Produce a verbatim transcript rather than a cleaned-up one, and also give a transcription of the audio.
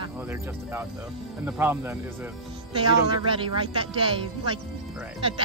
Oh, they're just about though. And the problem then is if we don't They all are get- ready right that day, like right. at